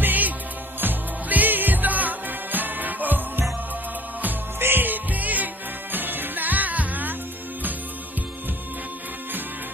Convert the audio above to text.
Me, please don't meet me tonight.